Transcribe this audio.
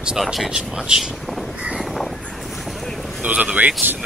It's not changed much. Those are the weights in the